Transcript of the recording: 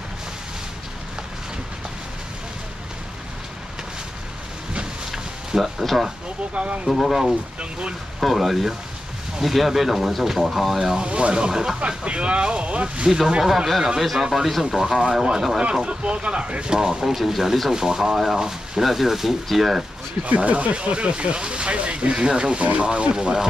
来，啥？萝卜糕，萝卜糕有。两份。好，来你啊！你今日买两份算大咖的啊，我会当来。你萝卜糕今日若买3包，你算大咖的，我会当来讲。哦，讲真正，你算大咖的啊！今仔这个钱一个，来啊！你真正算大咖的，我无来。